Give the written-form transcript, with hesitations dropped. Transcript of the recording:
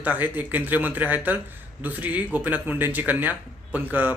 आहेत. एक केंद्रीय मंत्री आहेत तर दुसरी ही गोपीनाथ मुंडेंची कन्या.